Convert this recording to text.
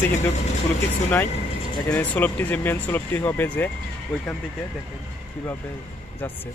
কিন্তু কোনো কিছু নাই। এখানে স্লোপটি যে মেন স্লোপটি হবে যে ওইখান থেকে দেখেন কিভাবে যাচ্ছে।